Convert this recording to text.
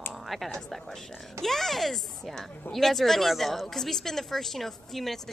I gotta ask that question. Yes. Yeah. You guys are adorable. It's funny, though, because we spend the first, few minutes of the